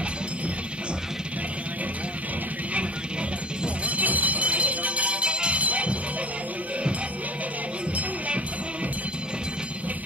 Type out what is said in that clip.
Forecast clouds and sunshine and warm this afternoon, a high near 74.